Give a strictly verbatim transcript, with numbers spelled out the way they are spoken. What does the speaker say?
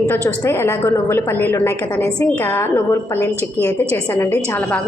ఇంట్లో చూస్తే ఎలాగో నువ్వుల పల్లీలు ఉన్నాయి కదా అనేసి ఇంకా నువ్వుల పల్లీలు చిక్కీ అయితే చేశానండి. చాలా బాగా.